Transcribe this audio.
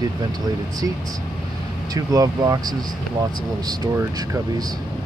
Ventilated seats, two glove boxes, lots of little storage cubbies.